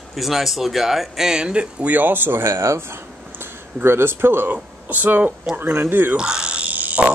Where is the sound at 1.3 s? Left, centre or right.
Centre.